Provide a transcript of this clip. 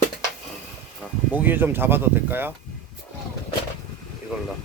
모기 좀 잡아도 될까요? 이걸로.